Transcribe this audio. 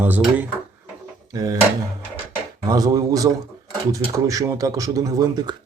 Газовий вузол. Тут відкручуємо також один гвинтик.